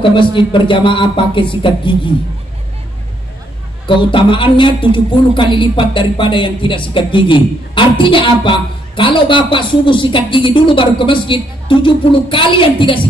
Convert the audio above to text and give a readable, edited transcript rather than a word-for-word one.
Ke masjid berjamaah pakai sikat gigi. Keutamaannya 70 kali lipat daripada yang tidak sikat gigi. Artinya apa? Kalau bapak subuh sikat gigi dulu baru ke masjid, 70 kali yang tidak sikat.